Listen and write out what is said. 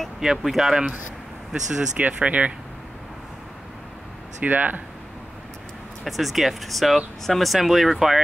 Yep, we got him. This is his gift right here. See that? That's his gift. So some assembly required.